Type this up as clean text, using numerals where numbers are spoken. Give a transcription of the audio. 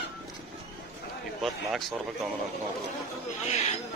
24,000 ರೂಪಾಯಿ ತೊಗೊಂಡ್ರ ಅಂತ ನೋಡ್ರಿ.